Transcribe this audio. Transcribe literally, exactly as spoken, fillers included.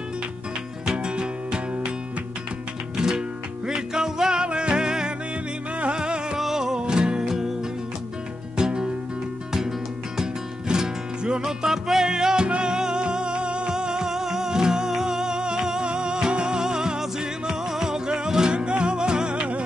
Ni caudales ni dinero. Yo no te pido nada, sino que venga a ver.